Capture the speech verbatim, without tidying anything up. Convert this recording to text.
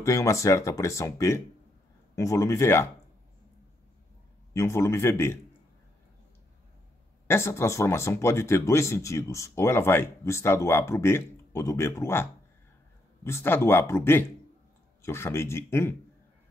Tenho uma certa pressão P, um volume V A e um volume V B. Essa transformação pode ter dois sentidos, ou ela vai do estado A para o B, ou do B para o A. Do estado A para o B, que eu chamei de um,